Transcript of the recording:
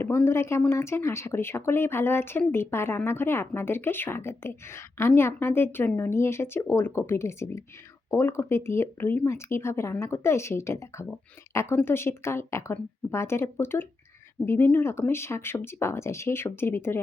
বন্ধুরা কেমন আছেন? আশা করি সকলেই ভালো আছেন। দীপা রান্নাঘরে আপনাদেরকে স্বাগত। আমি আপনাদের জন্য নিয়ে এসেছি ওলকপি রেসিপি। ওলকপি দিয়ে রুই মাছ কীভাবে রান্না করতে হয় সেইটা দেখাবো। এখন তো শীতকাল, এখন বাজারে প্রচুর বিভিন্ন রকমের শাক সবজি পাওয়া যায়। সেই সবজির ভিতরে।